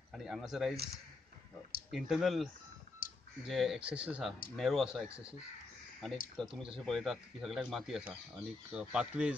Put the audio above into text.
आनी हांगासर आयज इंटरनल जे एक्सेसीस आसा, नॅरो आसा एक्सेसीस, आनीक तुमी जशें पळयतात की सगळ्याक माती आसा आनीक पाथवेज.